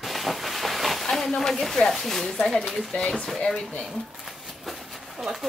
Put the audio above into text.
I had no more gift wrap to use. I had to use bags for everything. Well,